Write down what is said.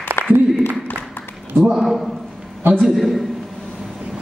3, 2, 1.